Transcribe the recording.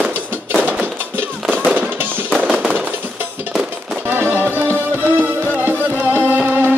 (no speech)